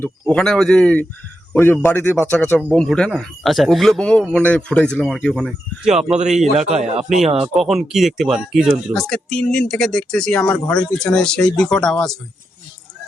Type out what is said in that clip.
ওখানে ওই যে বাড়িতে বাচ্চা কাচ্চা বোম ফুটে না, আচ্ছা। ওগুলো বোমও মানে ফুটাইছিলাম আর কি ওখানে। যে আপনাদের এই এলাকায় আপনি কখন কি দেখতে পান, কি জন্তু? আজকে 3 দিন থেকে দেখতেছি আমার ঘরের পিছনে সেই বিকট আওয়াজ হয়।